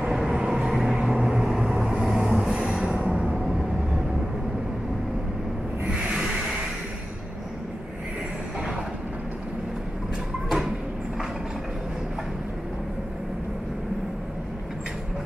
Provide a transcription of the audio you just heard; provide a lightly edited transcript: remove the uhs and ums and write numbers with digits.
(no speech)